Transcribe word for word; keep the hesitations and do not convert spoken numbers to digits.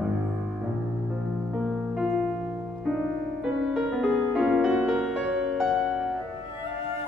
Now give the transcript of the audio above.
(no speech)